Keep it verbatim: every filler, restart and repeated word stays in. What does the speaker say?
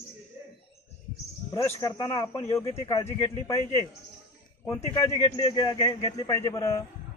Brush करताना आपण योग्य ती काळजी घेतली पाहिजे. कोणती काळजी घेतली घे- घेतली पाहिजे बरं?